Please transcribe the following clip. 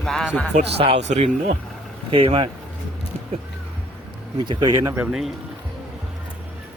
สุพจน์ซาวสุรินทร์โอ้เท่มาก มึงจะเคยเห็นนะแบบนี้